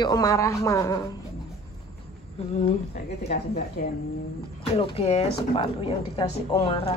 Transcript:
Oma Rahma. Saiki dikasih Mbak Deni. Ini lho guys, sepatu yang dikasih Oma.